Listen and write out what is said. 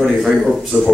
Tony, for your support.